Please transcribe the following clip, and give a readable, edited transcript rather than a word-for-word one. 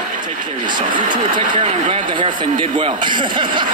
Take care of yourself. You too, take care, and I'm glad the hair thing did well.